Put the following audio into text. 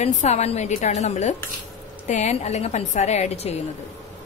ആവാൻ വേണ്ടിയിട്ടാണ് നമ്മൾ തേൻ അല്ലെങ്കിൽ പഞ്ചസാര ആഡ് ചെയ്യുന്നത്.